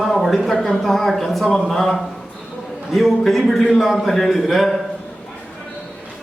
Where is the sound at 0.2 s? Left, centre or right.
Centre.